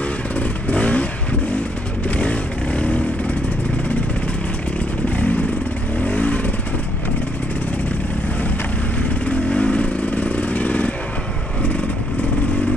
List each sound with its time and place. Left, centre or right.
0.4 s vehicle: left
2.0 s vehicle: left
5.1 s vehicle: left
9.2 s motorcycle: left